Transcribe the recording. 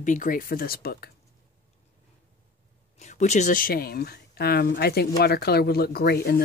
Be great for this book, which is a shame. I think watercolor would look great in